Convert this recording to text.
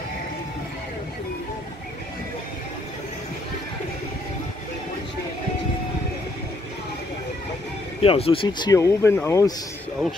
Ja, so sieht es hier oben aus. Auch